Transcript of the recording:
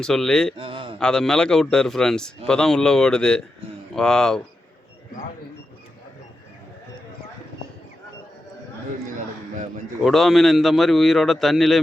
சொல்லி அதை மிளக்க விட்டார் ஃப்ரெண்ட்ஸ். இப்போ தான் உள்ளே ஓடுது. வாவ், கொடுவா மீன் இந்த மாதிரி உயிரோட தண்ணிலே.